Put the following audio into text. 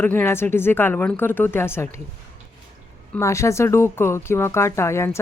घेण्यासाठी जे कालवण करतो त्यासाठी. माशाचं डोकं किंवा काटा यांचा.